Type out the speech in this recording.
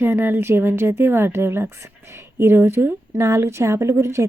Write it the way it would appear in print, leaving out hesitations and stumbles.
Channel Jeevan Jyothi water vlogs. ఈరోజు 4 చేపల గురించి.